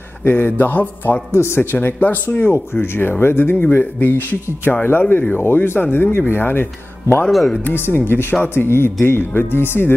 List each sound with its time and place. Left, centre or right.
0.2 s a man's voice: left
1.3 s speech: left
1.6 s speech: left
3.7 s speech: left
7.2 s speech: centre
7.7 s speech: left